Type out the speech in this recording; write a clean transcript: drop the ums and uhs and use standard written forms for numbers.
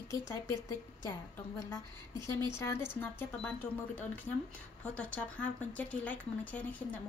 គេចាយពេលតិចចាដងវិញឡានេះខ្ញុំមានច្រើនទេសម្រាប់ចិត្តបើបានចូលមើលវីដេអូនេះខ្ញុំរហូតដល់ចប់ហើយពេញចិត្តជួយ like comment និង share នេះខ្ញុំអ្នក។